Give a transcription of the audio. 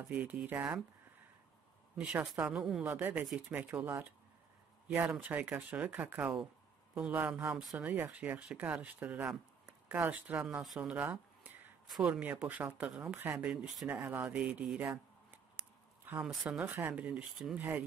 Edirəm. Nişastanı unla da əvəz etmək olar. Yarım çay qaşığı kakao. Bunların hamısını yaxşı-yaxşı qarışdırıram. Qarışdırandan sonra formaya boşaltdığım xəmirin üstünə əlavə edirəm. Hamısını xəmirin üstünün hər